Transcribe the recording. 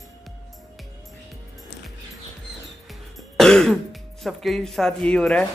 सबके साथ यही हो रहा है।